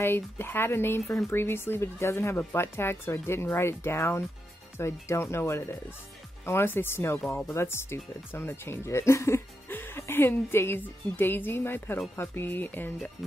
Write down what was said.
I had a name for him previously, but he doesn't have a butt tag, so I didn't write it down, so I don't know what it is. I want to say Snowball, but that's stupid, so I'm going to change it. And Daisy, my petal puppy, and